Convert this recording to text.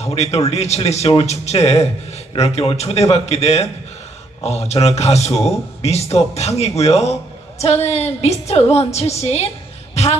우리 또 리치리치 올 축제에 이렇게 오늘 초대받게 된 저는 가수 미스터 팡이고요. 저는 미스트롯 1 출신.